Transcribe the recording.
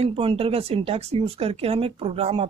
Pointer का syntax use करके हम एक प्रोग्राम।